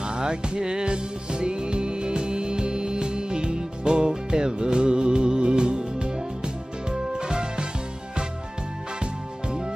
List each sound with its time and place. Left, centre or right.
0.1 s music: right